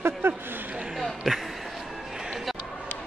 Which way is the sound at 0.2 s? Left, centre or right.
Right.